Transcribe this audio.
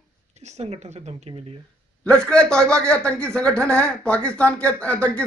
किस संगठन से धमकी मिली है? लश्कर तैयबा के आतंकी संगठन है, पाकिस्तान के आतंकी।